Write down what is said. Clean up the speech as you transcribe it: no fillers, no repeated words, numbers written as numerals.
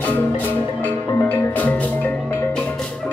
(no speech)